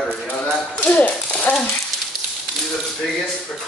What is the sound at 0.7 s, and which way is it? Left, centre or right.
Speech, left.